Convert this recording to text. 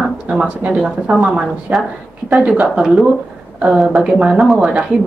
maksudnya dengan sesama manusia, kita juga perlu bagaimana mewadahi.